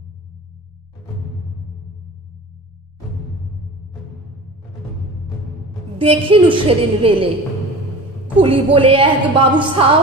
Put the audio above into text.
দেখিনু সেদিন রেলে কুলি বলে এক বাবু সাব।